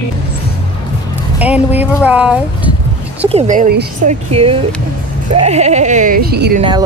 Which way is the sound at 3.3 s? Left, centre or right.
Right.